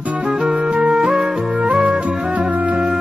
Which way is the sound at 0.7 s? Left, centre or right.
Right.